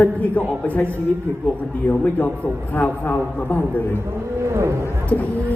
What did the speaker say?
ท่านพี่ก็ออกไปใช้ชีวิตเพียงตัวคนเดียว ไม่ยอมส่งข่าวคราวมาบ้างเลย เจ้าพี่